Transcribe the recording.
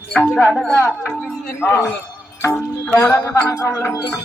झालं का? कवळाने म्हणा, कवळाने.